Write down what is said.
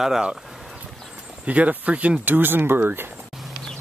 That out. You got a freaking Duesenberg.